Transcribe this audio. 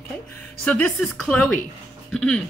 Okay, so this is Chloe.